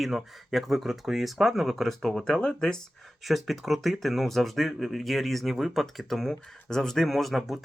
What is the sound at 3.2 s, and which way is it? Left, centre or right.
Speech, centre.